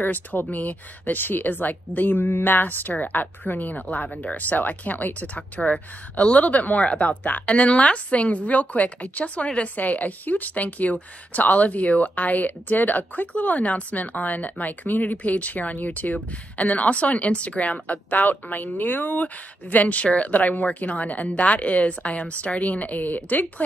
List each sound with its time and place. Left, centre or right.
0.0 s speech: left